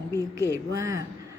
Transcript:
บิล เกตส์ว่า